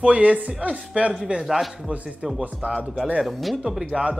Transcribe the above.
Foi esse. Eu espero de verdade que vocês tenham gostado, galera. Muito obrigado.